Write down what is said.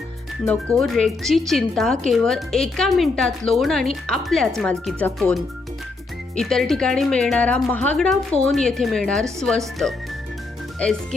नको रेटची चिंता, केवळ एका मिनिटात लोन आणि आपल्याच मालकीचा फोन. इतर ठिकाणी मिळणारा महागडा फोन येथे मिळणार स्वस्त. SK.